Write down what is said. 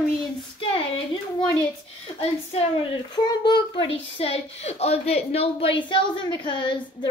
Me instead. I didn't want it. Instead, I wanted a Chromebook, but he said that nobody sells them because